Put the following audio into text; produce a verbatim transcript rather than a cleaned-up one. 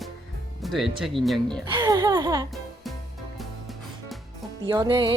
호두 애착 인형이야. 어, 미안해.